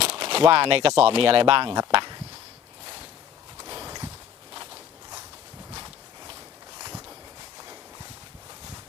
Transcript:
ว่าในกระสอบมีอะไรบ้างครับไป